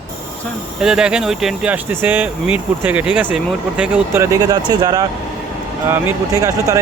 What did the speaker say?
এই যে দেখেন ওই ট্রেনটি আসতেছে মিরপুর থেকে, ঠিক আছে? মিরপুর থেকে উত্তরের দিকে যাচ্ছে। যারা মিরপুর থেকে আসলো তারা।